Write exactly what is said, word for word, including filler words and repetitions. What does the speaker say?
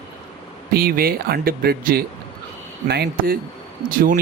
Peavey and Bridge, ninth junior.